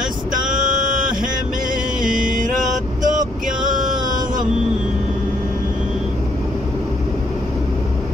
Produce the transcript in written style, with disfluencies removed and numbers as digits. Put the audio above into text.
रास्ता है मेरा तो क्या गम।